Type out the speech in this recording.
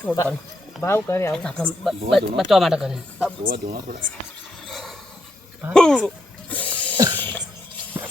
ભાવ કરે આવું. આપણે બચવા માટે કરે. ધોવા ધોવા થોડા.